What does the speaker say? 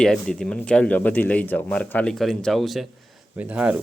આપી દીધી. મને કે બધી લઈ જાઓ, મારે ખાલી કરીને જવું છે. મેં સારું.